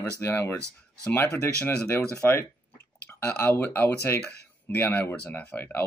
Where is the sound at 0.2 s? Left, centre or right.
Left.